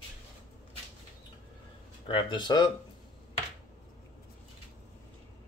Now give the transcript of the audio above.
Grab this up.